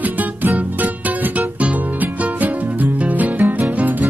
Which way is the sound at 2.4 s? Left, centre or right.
Right.